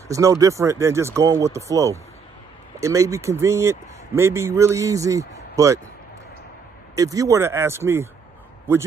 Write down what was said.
It's no different than just going with the flow. It may be convenient, may be really easy, but if you were to ask me, would